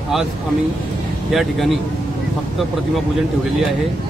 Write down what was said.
आज आम्ही या ठिकाणी फक्त प्रतिमा पूजन ठेवलेली आहे.